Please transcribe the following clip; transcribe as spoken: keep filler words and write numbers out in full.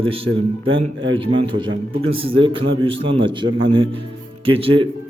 Kardeşlerim, ben Ercüment Hocam. Bugün sizlere kına büyüsünü anlatacağım. Hani gece